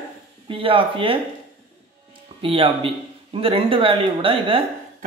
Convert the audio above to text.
P of A, P of B இந்த ரெண்டு value விட இதை.